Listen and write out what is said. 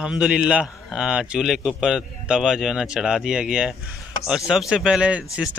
अल्हम्दुलिल्लाह चूल्हे के ऊपर तवा जो है ना चढ़ा दिया गया है। और सबसे पहले सिस्टर।